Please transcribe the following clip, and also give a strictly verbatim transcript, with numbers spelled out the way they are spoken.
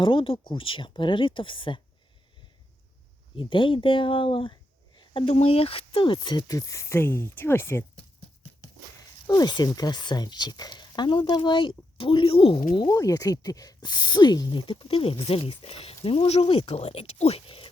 Роду куча, перерито все. Іде, йде Алла. А думає, хто це тут стоїть? Ось він. Ось він, красавчик. А ну давай, пулі. Ого, який ти сильний. Ти подиви, як заліз. Не можу виковиряти. Ой.